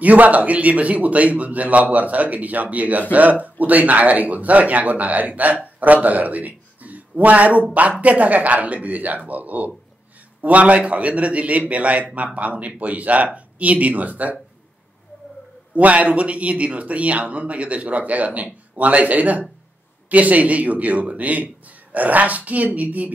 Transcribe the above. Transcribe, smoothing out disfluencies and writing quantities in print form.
युवा धकेलिदिएपछि उतै जुन चाहिँ लभ गर्छ, केटीसँग बिहे गर्छ, उतै नागरिक हुन्छ, यहाँको नागरिकता रद्द गरिदिने। उहाँहरू बाध्यताका कारणले विदेश जानुभएको हो। उहाँलाई खगेन्द्रजीले बेलायतमा पाउने पैसा यहीँ दिनुहोस् त, उहाँहरू पनि यहीँ दिनुहोस् त, यहीँ आउनु न, यो देशको रक्षा गर्ने उहाँलाई छैन। त्यसैले यो के हो भने राष्ट्रिय नीति।